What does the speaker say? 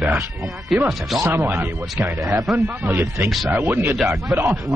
Out. You must have some idea what's going to happen. Well, you'd think so, wouldn't you, Doug? But I